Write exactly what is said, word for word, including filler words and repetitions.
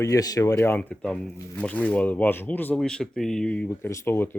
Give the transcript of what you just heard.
Є ще варіанти, там, можливо, ваш ГУР залишити і використовувати.